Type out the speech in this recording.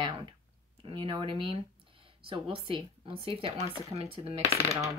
You know what I mean? So we'll see. We'll see if that wants to come into the mix of it all.